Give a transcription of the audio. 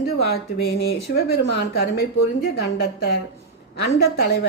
வாழ்த்துவேனே. சிவபெருமான் கருமை பொருந்திய கண்டத்தர் அண்ட தலைவர்.